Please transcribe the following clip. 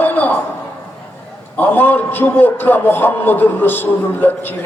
না। আমার যুবকরা মোহাম্মদুর রাসুলুল্লাহ চিনে।